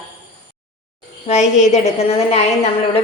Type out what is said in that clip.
fry ചെയ്തെടുക്കുന്നതിനായി നമ്മളിവിടെ